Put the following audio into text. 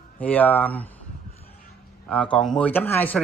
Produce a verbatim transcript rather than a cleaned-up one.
Thì à, à, còn mười chấm hai.